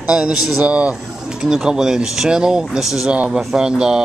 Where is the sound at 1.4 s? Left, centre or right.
Centre.